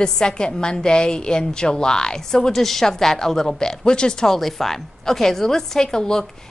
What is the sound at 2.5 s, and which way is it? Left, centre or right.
A woman's voice, centre.